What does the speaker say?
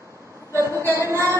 प्रभु कहना।